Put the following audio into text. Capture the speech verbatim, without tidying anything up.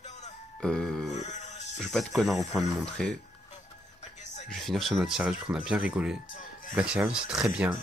Euh, je vais pas être connard au point de montrer. Je vais finir sur notre sérieuse parce qu'on a bien rigolé. Black Siren, c'est très bien.